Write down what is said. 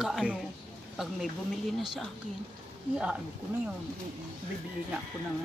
Ano, pag may bumili na sa akin, iaano ko na yun. Bibili na ako ng